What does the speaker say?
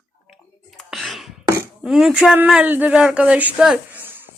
Mükemmeldir arkadaşlar.